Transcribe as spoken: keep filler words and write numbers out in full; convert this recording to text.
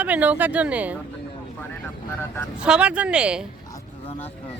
হবে নৌকার জন্যে, সবার জন্যে।